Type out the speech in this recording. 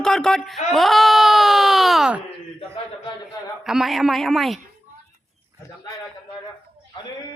กด กด โอ้ จับได้ จับได้ จับได้แล้ว เอาใหม่ เอาใหม่ เอาใหม่ จำได้แล้ว จำได้แล้ว เอาหนึ่ง